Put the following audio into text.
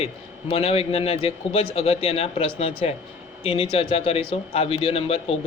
મનોવિજ્ઞાનના જે ખૂબ જ અગત્યના પ્રશ્ન છે એની ચર્ચા કરીશું. આ વિડીયો નંબર